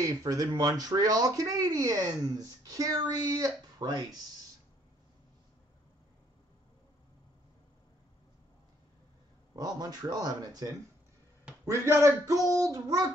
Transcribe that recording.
For the Montreal Canadiens, Carey Price. Well, Montreal having a tin. We've got a gold rookie.